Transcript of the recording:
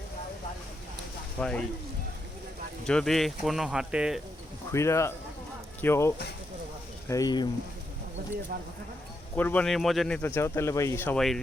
ভাই যদি কোনো হাটে ঘুরা কেউ এই কোরবানির মজা নিতে চাও তাহলে ভাই সবাই।